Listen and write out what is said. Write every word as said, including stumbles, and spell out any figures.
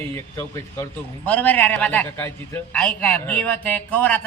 एक चौकशी करतो मी. बरोबर आहे. अरे बाबा झालं का काय तिचं? ऐक ना, मी म्हणतोय कवर आता.